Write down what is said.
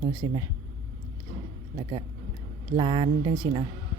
จั่งซี้แหม แล้วก็หลานจั่งซี้นะ